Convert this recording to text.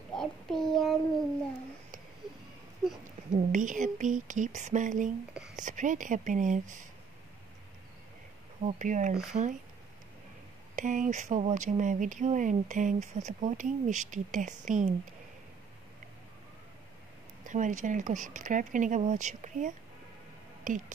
Be happy, keep smiling, spread happiness. Hope you are all fine. Thanks for watching my video and thanks for supporting Mishti Tehseen. हमारे channel को subscribe करने का बहुत शुक्रिया। Take.